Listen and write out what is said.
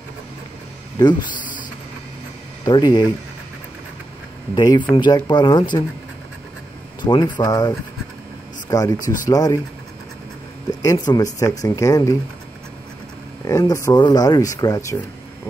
Deuce, 38. Dave from Jackpot Hunting, 25. Scotty Too Slotty, the infamous Texan Candy, and the Florida Lottery Scratcher.